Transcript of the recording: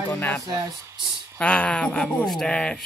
Gonna mustache. Ah, my mustache.